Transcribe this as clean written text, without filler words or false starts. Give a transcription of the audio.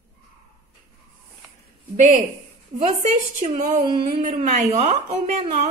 B. Você estimou um número maior ou menor